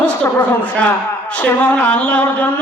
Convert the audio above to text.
সমস্ত প্রশংসা সে মহান আল্লাহর জন্য।